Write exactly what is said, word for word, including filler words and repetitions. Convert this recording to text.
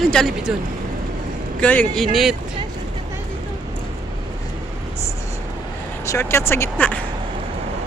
Yung Jollibee dun. Gay, ang init. Shortcut sa gitna.